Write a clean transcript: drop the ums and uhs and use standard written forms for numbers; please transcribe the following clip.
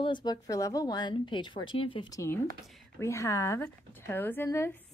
Book for level 1, page 14 and 15. We have toes in the